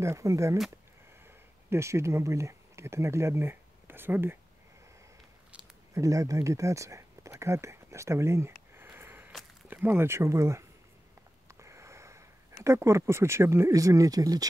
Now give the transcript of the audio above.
Да, фундамент. Здесь, видимо, были какие-то наглядные пособия, наглядная агитация, плакаты, наставления. Это мало чего было. Это корпус учебный, извините, лечебный.